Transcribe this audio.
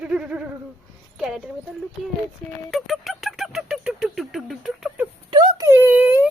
ক্যারেটের ভেতর লুকিয়ে রয়েছে। টুকি।